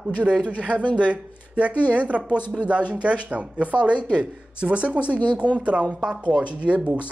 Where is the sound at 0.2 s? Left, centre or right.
Right.